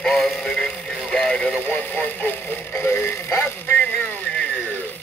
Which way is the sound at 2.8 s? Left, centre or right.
Left.